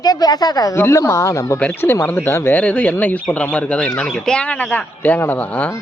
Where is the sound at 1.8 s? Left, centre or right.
Left.